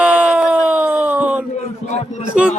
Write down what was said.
গোল!